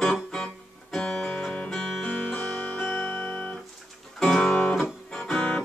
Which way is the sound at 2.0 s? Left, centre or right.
Left.